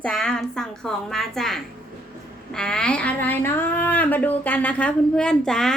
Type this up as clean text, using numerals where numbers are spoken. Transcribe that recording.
จ้ามันสั่งของมาจ้ะ ไหนอะไรเนาะมาดูกันนะคะเพื่อนๆจ้า